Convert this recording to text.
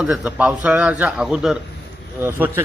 पावसाळ्याच्या अगोदर स्वच्छ.